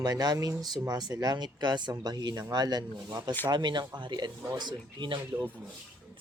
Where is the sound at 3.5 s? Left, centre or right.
Right.